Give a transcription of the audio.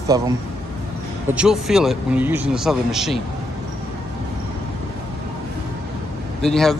Of them, but you'll feel it when you're using this other machine. Then you have